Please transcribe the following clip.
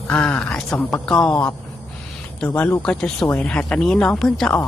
สมประกอบ หรือว่าลูกก็จะสวยนะคะ ตอนนี้น้องเพิ่งจะออก